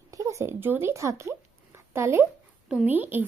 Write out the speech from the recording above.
ঠিক আছে? যদি থাকে তাহলে তুমি এই